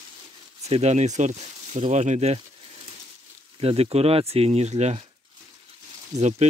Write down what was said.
Цей даний сорт переважно йде для декорації, ніж для запилення.